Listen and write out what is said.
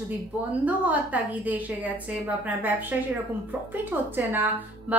যদি বন্ধ হওয়ার তাগিদে এসে গেছে বা আপনার ব্যবসায় সেরকম প্রফিট হচ্ছে না বা